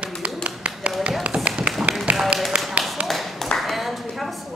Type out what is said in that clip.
You delegates, Green Valley Labor Council, and we have a